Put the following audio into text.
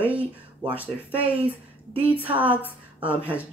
Weight, wash their face, detox, has